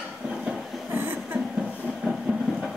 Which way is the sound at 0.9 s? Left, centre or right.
Right.